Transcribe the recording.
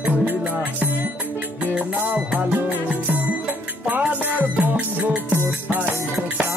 না ভালো, পানের বন্ধু কোথায়?